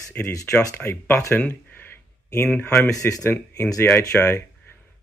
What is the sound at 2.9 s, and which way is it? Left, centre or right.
Speech, left.